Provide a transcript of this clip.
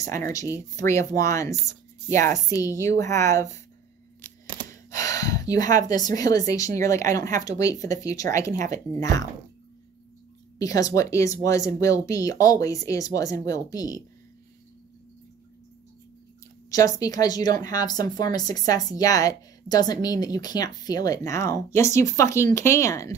Energy, Three of Wands. Yeah, see, you have this realization. You're like, I don't have to wait for the future. I can have it now. Because what is, was, and will be always is, was, and will be. Just because you don't have some form of success yet doesn't mean that you can't feel it now. Yes, you fucking can.